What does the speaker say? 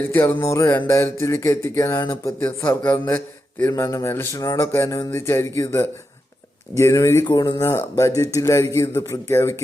1600 2000-ലേക്ക് എത്തിക്കാനാണ് ഇപ്പോഴത്തെ സർക്കാരിന്റെ തീരുമാനം. ഇലക്ഷനോടൊക്കെ അനുബന്ധിച്ചായിരിക്കും ഇത്. ജനുവരി കൂടുന്ന ബജറ്റിലായിരിക്കും ഇത് പ്രഖ്യാപിക്കുക.